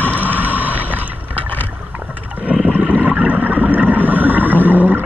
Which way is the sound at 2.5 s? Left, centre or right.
Right.